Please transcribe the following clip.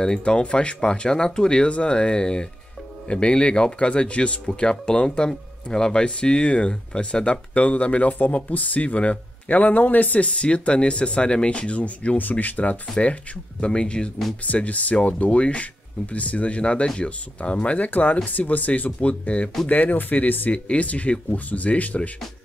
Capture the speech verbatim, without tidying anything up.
Então faz parte. A natureza é, é bem legal por causa disso, porque a planta ela vai se, vai se adaptando da melhor forma possível, né? Ela não necessita necessariamente de um, de um substrato fértil, também de, não precisa de C O dois, não precisa de nada disso, tá? Mas é claro que se vocês é, puderem oferecer esses recursos extras,